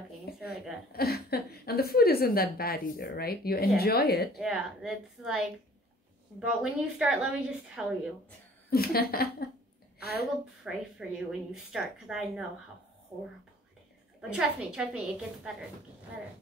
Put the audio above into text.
It's really good. And the food isn't that bad either, right? You enjoy it. Yeah, it's like, but when you start, let me just tell you, I will pray for you when you start, because I know how horrible it is. But trust me, it gets better. It gets better.